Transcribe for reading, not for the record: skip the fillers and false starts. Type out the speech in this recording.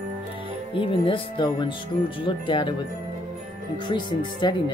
Even this, though, when Scrooge looked at it with increasing steadiness,